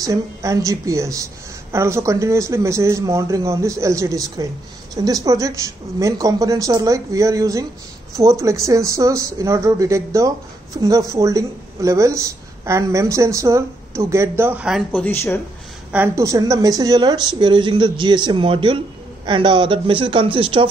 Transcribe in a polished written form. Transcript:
GSM and GPS, and also continuously message monitoring on this LCD screen. So in this project, main components are like we are using 4 flex sensors in order to detect the finger folding levels, and MEMS sensor to get the hand position, and to send the message alerts we are using the GSM module, and that message consists of